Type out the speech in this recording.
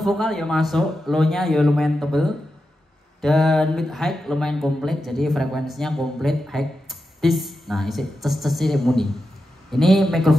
Vokal ya masuk, low-nya ya lumayan tebel, dan mid high lumayan komplit, jadi frekuensinya komplit high dis. Nah, isi ces ces ini muni. Ini mikrofon.